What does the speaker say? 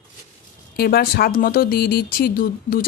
এবার স্বাদ মতো দিয়ে দিচ্ছি 2।